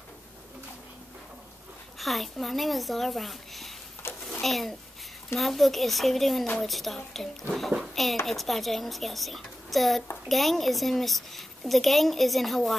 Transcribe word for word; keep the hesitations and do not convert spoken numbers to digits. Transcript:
Hi, my name is Laura Brown, and my book is Scooby-Doo and the Witch Doctor, and it's by James Gelsey. The gang is in Miss, the gang is in Hawaii.